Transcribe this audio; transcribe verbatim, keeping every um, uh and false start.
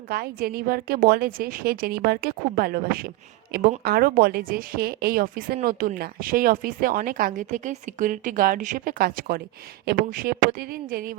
গাই জেনিভারকে বলে যে সে জেনিভারকে খুব ভালোবাসে এবং আরও বলে যে সে এই অফিসে নতুন না, সেই অফিসে অনেক আগে থেকেই সিকিউরিটি গার্ড হিসেবে কাজ করে এবং সে প্রতিদিন জেনিভার।